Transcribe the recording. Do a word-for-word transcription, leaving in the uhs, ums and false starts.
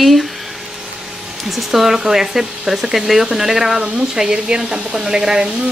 Y eso es todo lo que voy a hacer. Por eso que le digo que no le he grabado mucho. Ayer vieron, tampoco no le grabé mucho.